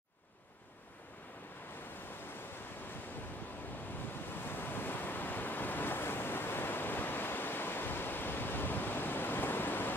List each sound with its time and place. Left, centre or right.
4.5 s waves: left